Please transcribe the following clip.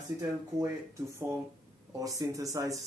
Acetyl-CoA to form or synthesize